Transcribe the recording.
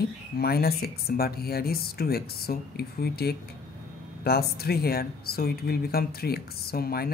Minus x, but here is 2x. So if we take plus 3 here, so it will become 3x. So minus.